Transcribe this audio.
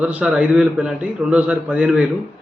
మొదటిసారి 5,000 పెనాల్టీ, రెండోసారి 15,000.